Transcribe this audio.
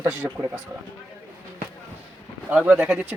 হিসাব করে কাজ করা। কালারগুলো দেখা দিচ্ছি।